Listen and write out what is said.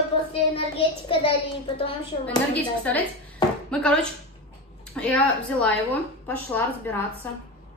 После энергетика дали, и потом еще... Энергетик, представляете? Мы, короче, я взяла его, пошла разбираться.